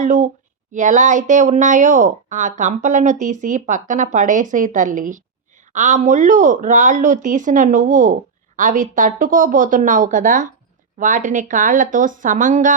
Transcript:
ఎలా అయితే ఉన్నాయో ఆ కంపలను తీసి పక్కన పడేసే తల్లి. ఆ ముళ్ళు రాళ్ళు తీసిన నువ్వు అవి తట్టుకోబోతున్నావు కదా, వాటిని కాళ్లతో సమంగా.